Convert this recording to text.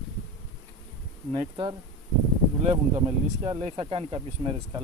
Νέκταρ. Δουλεύουν τα μελίσσια, λέει θα κάνει κάποιες μέρες.